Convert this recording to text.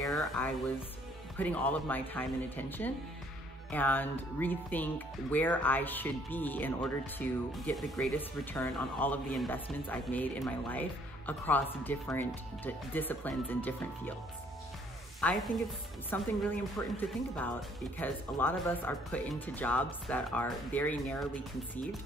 I was putting all of my time and attention and rethink where I should be in order to get the greatest return on all of the investments I've made in my life across different disciplines and different fields. I think it's something really important to think about because a lot of us are put into jobs that are very narrowly conceived.